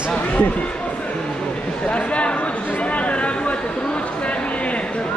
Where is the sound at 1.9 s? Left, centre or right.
Left.